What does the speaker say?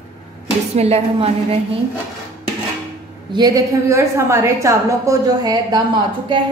बिस्मिल्लाहिर्रहमानिर्रहीम। ये देखें व्यूअर्स, हमारे चावलों को जो है दम आ चुका है।